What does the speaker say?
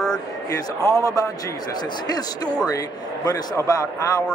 Is all about Jesus. It's his story, but it's about our